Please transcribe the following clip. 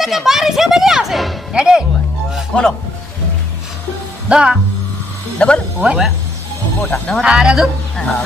બારી છે બન્યા છે. હેડે ખોલો. દા ડબલ હોય મોટા. અરે. હા.